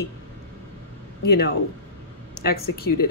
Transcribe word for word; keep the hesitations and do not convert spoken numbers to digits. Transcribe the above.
you know, executed.